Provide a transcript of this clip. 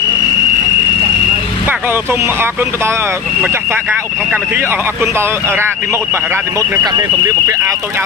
បាទក៏សូមអរគុណទៅដល់ម្ចាស់សហការឧបត្ថម្ភកម្មវិធីអរគុណដល់រ៉ាឌីម៉ូតបាទរ៉ាឌីម៉ូតមានកាត់ដេរសម្លៀកបំពាក់អាវតូចអាវ។